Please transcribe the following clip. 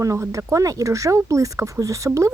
Дракона і рожеву блискавку з особливою.